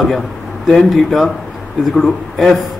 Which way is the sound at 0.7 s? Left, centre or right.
Centre.